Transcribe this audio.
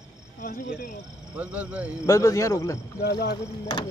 बस बस बस बस बस, यहाँ रोक ले।